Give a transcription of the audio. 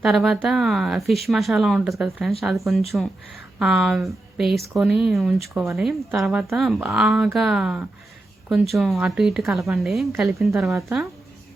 తర్వాత ఫిష్ మసాలా ఉంటుంది కదా ఫ్రెండ్స్, అది కొంచెం వేసుకొని ఉంచుకోవాలి. తర్వాత బాగా కొంచెం అటు ఇటు కలపండి. కలిపిన తర్వాత.